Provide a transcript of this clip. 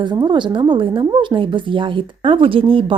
Заморожена малина, можна і без ягід. На водяній